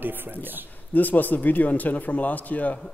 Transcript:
difference. Yeah. This was the video antenna from last year.